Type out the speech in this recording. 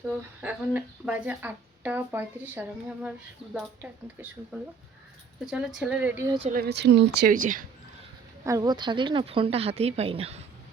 তো এখন বাজে 8:35 আর আমি আমার ব্লগটা এখন থেকে শুরু করলাম। তো চলো, ছেলে রেডি হয়ে চলে গেছে নিচে, ওই যে। আর ও থাকলে না ফোনটা হাতেই পাই না।